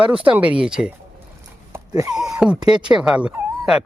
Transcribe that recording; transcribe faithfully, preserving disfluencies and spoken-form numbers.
রুস্তাম বেরিয়েছে, উঠেছে ভালো। আর।